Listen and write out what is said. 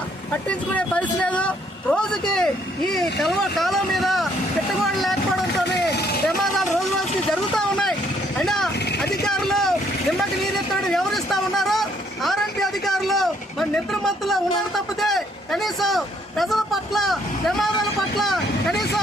పట్టించుకునే పరిస్థితి లేదు. రోజుకి ఈ కాలువ మీద పిట్టగోడ లేకపోవడంతో ప్రమాదాలు రోజు రోజుకి జరుగుతూ ఉన్నాయి. అయినా అధికారులు నిమ్మకి నీరెత్తాడు వ్యవహరిస్తూ ఉన్నారు. ఆర్అండ్బి అధికారులు మరి నిద్రమత్తులో ఉన్నారు తప్పితే కనీసం ప్రజల పట్ల, ప్రమాదాల పట్ల కనీసం.